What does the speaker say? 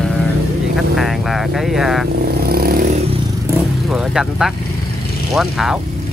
Quý vị khách hàng là cái vựa chanh tắc của anh Thảo.